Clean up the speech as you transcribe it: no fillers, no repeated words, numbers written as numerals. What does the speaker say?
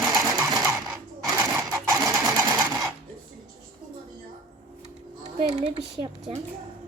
Böyle bir şey yapacağım.